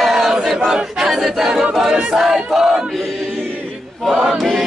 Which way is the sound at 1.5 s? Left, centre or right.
Right.